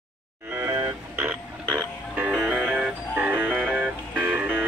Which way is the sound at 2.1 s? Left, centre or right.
Centre.